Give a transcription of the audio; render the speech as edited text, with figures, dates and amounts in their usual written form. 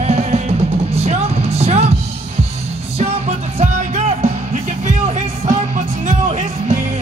Jump, jump, jump with the tiger. You can feel his heart, but you know his me.